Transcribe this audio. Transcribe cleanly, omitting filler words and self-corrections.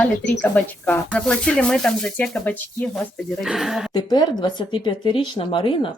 Три кабачка. Заплатили мы там за те кабачки, господи, ради бога. Тепер 25-річна Марина.